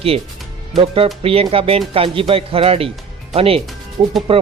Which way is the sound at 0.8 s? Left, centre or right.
Right.